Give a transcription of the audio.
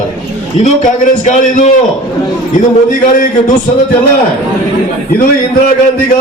ಇದು ಕಾಂಗ್ರೆಸ್ ಗಾಳಿ, ಇದು ಮೋದಿ ಗಾಳಿ ಡುಸ್ ಅನ್ನತ್ತೆಲ್ಲ. ಇದು ಇಂದಿರಾ ಗಾಂಧಿ.